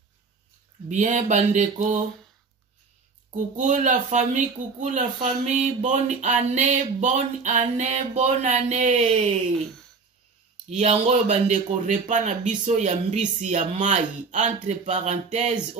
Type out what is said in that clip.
Bien bandeko, coucou la famille, coucou la famille, bonne année, bonne année, bonne année. Yango oyo bandeko, repas na biso ya mbisi ya mai, entre parenthèse.